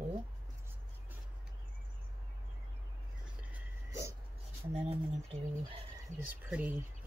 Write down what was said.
And then I'm going to do this pretty